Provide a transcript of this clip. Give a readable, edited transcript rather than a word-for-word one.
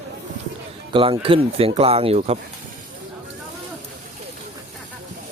กำลังขึ้นเสียงกลางอยู่ครับ